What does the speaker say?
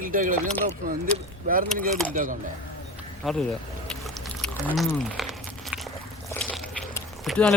Delete ആക്കില്ല. പിന്നെ എന്താ option? എന്ത് വേറെ എന്തെങ്കിലും ഡിലീറ്റ് ആക്കണ്ടോ? അറിയില്ല. സെറ്റ്. നല്ല.